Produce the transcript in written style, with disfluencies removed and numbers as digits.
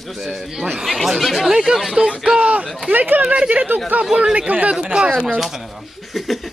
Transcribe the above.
Lõikaks tukka! Lõikame Märdile tukka, palun lõikame talle tukka.